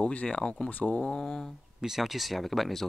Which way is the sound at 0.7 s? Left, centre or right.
Left.